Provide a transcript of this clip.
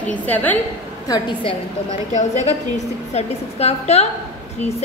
3 7 37। तो हमारे क्या हो जाएगा 3 6 36 का आफ्टर 3।